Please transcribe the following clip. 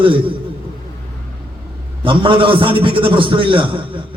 നമ്മളത് അവസാനിപ്പിക്കുന്ന പ്രശ്നമില്ല.